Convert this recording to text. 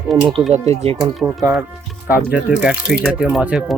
উন্নত জাতের যে কোনো প্রকার কাপ জাতীয়, ক্যাটফিশ জাতীয় মাছের।